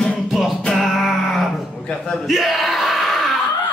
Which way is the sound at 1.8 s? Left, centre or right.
Centre.